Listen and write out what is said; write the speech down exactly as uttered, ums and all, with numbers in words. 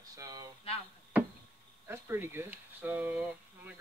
So Now I'm that's pretty good. So I'm gonna.